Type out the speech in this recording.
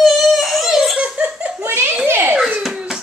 What is it?